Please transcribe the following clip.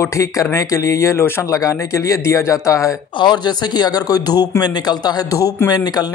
ठीक करने के लिए ये लोशन लगाने के लिए दिया जाता है। और जैसे कि अगर कोई धूप में निकलता है, धूप में निकलने।